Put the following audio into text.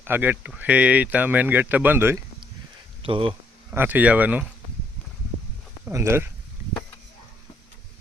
આ ગેટ હે એ ત્યાં મેઇન ગેટ તો બંધ હોય, તો આથી જવાનું અંદર.